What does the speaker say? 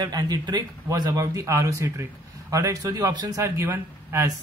And the trick was about the ROC trick. Alright, so the options are given as.